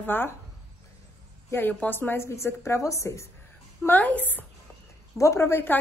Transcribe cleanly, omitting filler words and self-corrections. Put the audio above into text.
E aí eu posto mais vídeos aqui pra vocês. Mas vou aproveitar.